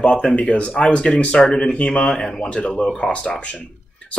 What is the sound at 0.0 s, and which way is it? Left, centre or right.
Speech, centre.